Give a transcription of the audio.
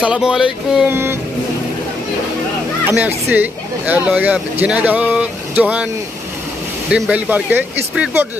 আসসালামু আলাইকুম। আমি আসছি ঝিনাইদহ Johann dream valley পার্কে স্পিড বোট।